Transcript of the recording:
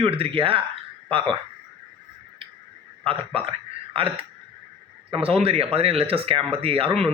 எடுத்திருக்கியா? பார்க்கலாம், பார்க்குறேன். அடுத்து நம்ம சௌந்தர்யா 17 லட்சம் ஸ்கேம் பற்றி அருண்.